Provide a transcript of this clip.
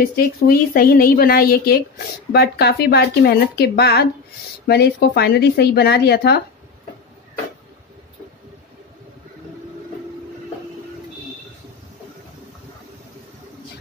Mistakes हुई, सही नहीं बना ये केक, बट काफ़ी बार की मेहनत के बाद मैंने इसको फाइनली सही बना लिया था।